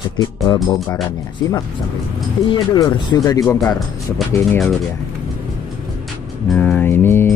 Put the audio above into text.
Skip pembongkarannya, simak sampai. Iya dulur, sudah dibongkar seperti ini ya lur ya. Nah, ini.